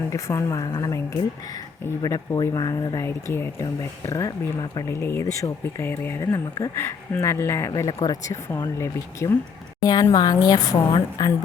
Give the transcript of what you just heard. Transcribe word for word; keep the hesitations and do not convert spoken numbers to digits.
Phone വാങ്ങണമെങ്കിൽ ഇവിടെ പോയി വാങ്ങുന്നതായിരിക്കും ഏറ്റവും ബെറ്റർ. ബീമാപള്ളിയിലെ ഏത് ഷോപ്പിൽ കയറിയാലും നമുക്ക് നല്ല വില കുറച്ച് ഫോൺ ലഭിക്കും. ഞാൻ വാങ്ങിയ ഫോൺ.